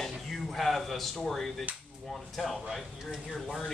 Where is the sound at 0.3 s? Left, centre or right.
Centre.